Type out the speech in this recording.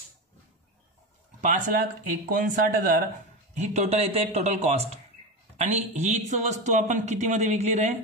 5,59,000 ही total येते, total cost. आणि हीच वस्तू आपण कितीमध्ये विकली रे?